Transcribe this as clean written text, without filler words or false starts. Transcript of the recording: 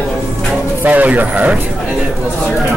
Follow your heart.